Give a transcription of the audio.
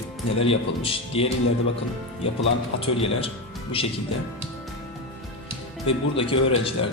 Neler yapılmış. Diğer illerde bakın yapılan atölyeler bu şekilde. Ve buradaki öğrenciler.